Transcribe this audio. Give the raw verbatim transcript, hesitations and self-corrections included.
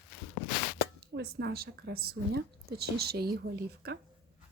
Ось наша красуня, точніше її голівка.